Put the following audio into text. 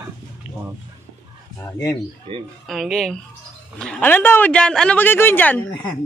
Oh. Ah, game. Game. Okay. Anong tawag dyan? Ano ba gagawin dyan?